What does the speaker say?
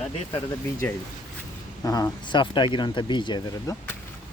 ಅದೇ ಥರದ ಬೀಜ ಇದು. ಸಾಫ್ಟ್ ಆಗಿರುವಂಥ ಬೀಜ ಇದರದ್ದು.